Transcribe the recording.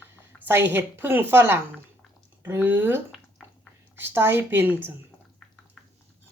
ใส่เห็ดผึ้งฝรั่ง หรือ Steinpilze.